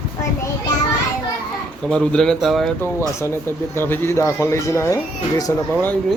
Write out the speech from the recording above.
તમારા રુદ્રને તાવ આવ્યો તો આશાને તબિયત ખરાબ થઈ ગઈ, દવાખાને લઈ જઈને આવ્યો, ઇન્જેક્શન અપાવડાવ્યું.